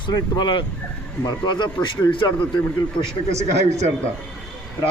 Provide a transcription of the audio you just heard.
एक तुम्हाला महत्त्वाचा प्रश्न विचारतो, ते म्हणतील प्रश्न कसे काय विचारता. तर.